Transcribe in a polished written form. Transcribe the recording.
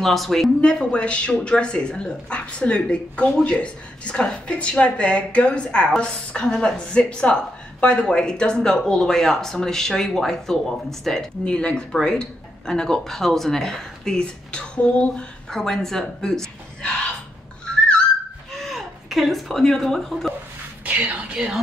Last week. Never wear short dresses, and look, absolutely gorgeous. Just kind of fits you like there, goes out, just kind of like zips up. By the way, it doesn't go all the way up, so I'm going to show you what I thought of instead. Knee length braid, and I got pearls in it. These tall Proenza boots. Love. Okay, let's put on the other one. Hold on. Get on, get on.